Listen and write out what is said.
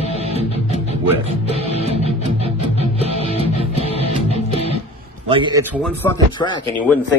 With. Like, it's one fucking track, and you wouldn't think.